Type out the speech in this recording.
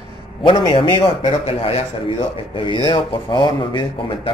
Bueno, mis amigos, espero que les haya servido este video. Por favor, no olviden comentar.